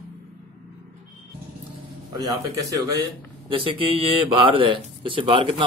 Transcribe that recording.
अब यहाँ पे कैसे होगा ये, जैसे कि ये बाहर है, जैसे बाहर कितना